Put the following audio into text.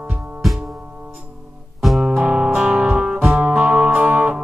(no speech)